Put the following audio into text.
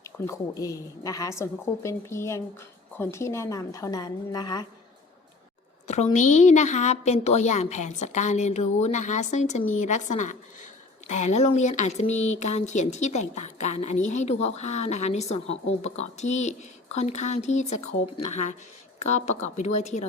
คุณครูเองนะคะ ส่วนคุณครูเป็นเพียงคนที่แนะนำเท่านั้นนะคะ ตรงนี้นะคะเป็นตัวอย่างแผนจัดการเรียนรู้นะคะ ซึ่งจะมีลักษณะ แต่ละโรงเรียนอาจจะมีการเขียนที่แตกต่างกัน อันนี้ให้ดูคร่าวๆนะคะ ในส่วนขององค์ประกอบที่ค่อนข้างที่จะครบนะคะ ก็ประกอบไปด้วยที่เรา